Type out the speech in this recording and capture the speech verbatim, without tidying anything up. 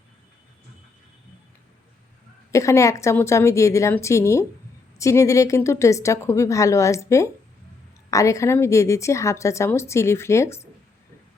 এখানে এক চামচ আমি দিয়ে দিলাম চিনি। চিনি দিলে কিন্তু টেস্টটা খুবই ভালো আসবে। আর এখানে আমি দিয়ে দিচ্ছি হাফ চা চামচ চিলি ফ্লেক্স।